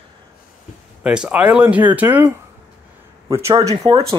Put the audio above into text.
Nice island here too, with charging ports.